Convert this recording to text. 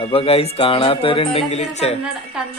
അപ്പൊ ഗൈസ്, കാണാത്തവരുണ്ടെങ്കിൽ കണ്ണട.